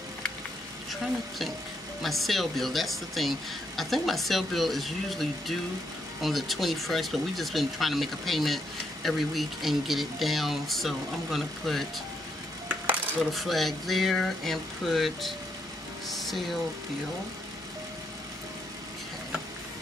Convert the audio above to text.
I'm trying to think. My cell bill, that's the thing. I think my cell bill is usually due on the 21st, but we've just been trying to make a payment every week and get it down. So I'm going to put a little flag there and put cell bill. Okay.